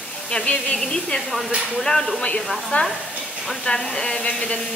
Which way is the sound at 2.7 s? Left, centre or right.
Left.